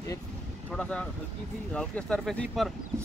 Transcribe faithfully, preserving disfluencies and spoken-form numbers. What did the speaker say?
एक थोड़ा सा हल्की थी, हल्के स्तर पे थी, पर।